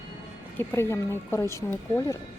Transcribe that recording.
Такий приємний коричневий колір.